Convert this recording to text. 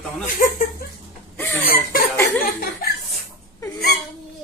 हूँ ना, इसलिए मैंने इसको ज्यादा दे दिया।